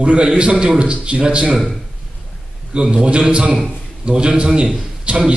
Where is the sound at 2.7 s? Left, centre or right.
Right.